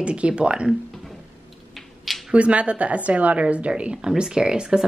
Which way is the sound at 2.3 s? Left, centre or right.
Right.